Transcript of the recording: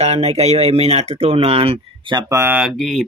Sana kayo ay may natutunan sa pag.